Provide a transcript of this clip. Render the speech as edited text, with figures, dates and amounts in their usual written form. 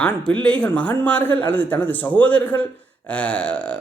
ஆண் பிள்ளைகள், மகன்மார்கள் அல்லது தனது சகோதரர்கள்.